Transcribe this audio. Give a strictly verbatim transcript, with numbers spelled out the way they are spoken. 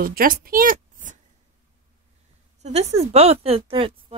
Dress pants. So this is both. It's